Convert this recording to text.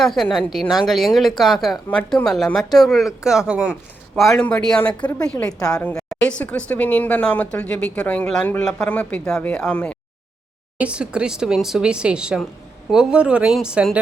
நன்றி. நாங்கள் எங்களுக்காக மட்டுமல்ல, மற்றவர்களுக்காகவும் வாழும்படியான கிருபைகளை தாருங்க. இயேசு கிறிஸ்துவின் இன்ப நாமத்தில் ஜெபிக்கிறோம் எங்கள் அன்புள்ள பரமபிதாவே, ஆமென். இயேசு கிறிஸ்துவின் சுவிசேஷம் ஒவ்வொருவரையும் சென்ற.